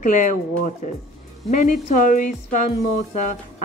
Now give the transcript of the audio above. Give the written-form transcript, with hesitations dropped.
Clear waters. Many tourists found Malta.